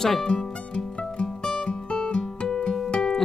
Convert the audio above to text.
Sig.